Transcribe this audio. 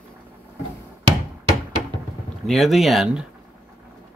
Near the end.